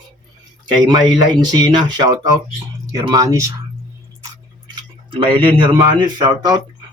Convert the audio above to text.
Kay Mayla Encina, shout out. Hermanis. Maylin Hermanis, shout out.